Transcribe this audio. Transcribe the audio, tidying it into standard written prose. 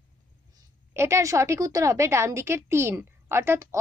এটার সঠিক উত্তর হবে ডান দিকের 3, অর্থাৎ।